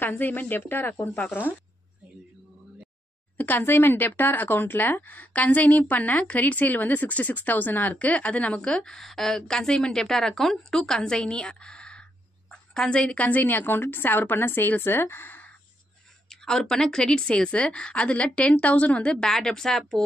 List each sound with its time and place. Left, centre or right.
0.0 s a woman's voice: left
3.3 s a woman's voice: left
16.3 s a woman's voice: centre